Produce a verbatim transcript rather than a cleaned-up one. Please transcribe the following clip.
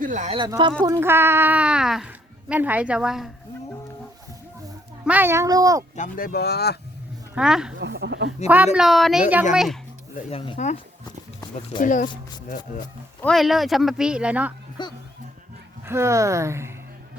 ขึ้นหลายแล้วเนาะ ขอบคุณค่ะ แม่นไผจะว่า มายังลูก จำได้บ่ ฮะ ความรอนี่ยังไม่ เลอะยังนี่ ฮะ บ่สวย ที่เลย เลอะเลอะ โอ้ยเลอะชัมปปีแล้วเนาะ เฮ้ย